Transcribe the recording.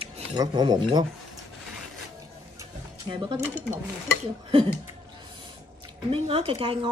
Nó nổi mụn quá. Ngày bữa có thuốc sức mụn này sức vô. Miếng ớt cay cay ngon.